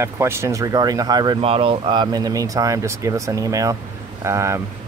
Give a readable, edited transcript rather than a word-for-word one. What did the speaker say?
Have questions regarding the hybrid model, in the meantime, just give us an email.